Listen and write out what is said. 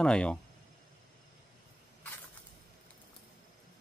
않아요.